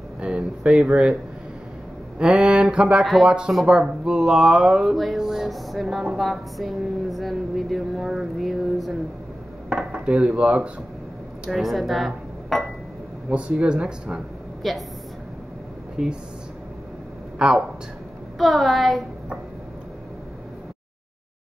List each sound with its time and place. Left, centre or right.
0.2 s music: centre
2.1 s a sound: centre
3.3 s music: centre
6.1 s a woman's voice: centre
9.7 s dishes: centre
11.5 s speech: centre
13.3 s music: centre
14.6 s a woman's voice: centre
16.0 s speech: centre
17.4 s speech: centre
18.4 s a woman's voice: centre